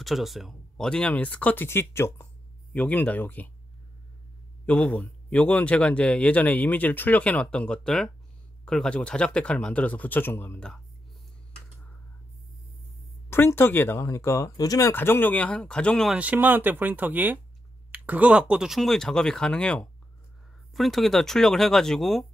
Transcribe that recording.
붙여줬어요. 어디냐면 스커트 뒤쪽 여기입니다. 여기 요 부분, 요건 제가 이제 예전에 이미지를 출력해 놨던 것들, 그걸 가지고 자작 데칼을 만들어서 붙여준 겁니다. 프린터기에다가, 그러니까 요즘에는 가정용 한 10만원대 프린터기 그거 갖고도 충분히 작업이 가능해요. 프린터기에다 출력을 해가지고.